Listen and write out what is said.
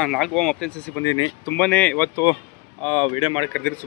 ನಾಗ್ home ಅಪ್ಲಯನ್ಸಸ್ಸಿಗೆ ಬಂದಿದ್ದೀನಿ. ತುಂಬಾ ಇವತ್ತು ವಿಡಿಯೋ ಮಾಡಿ ಕರೆದಿರೋ.